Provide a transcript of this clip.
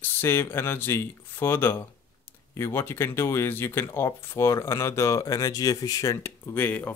save energy further, what you can do is you can opt for another energy efficient way of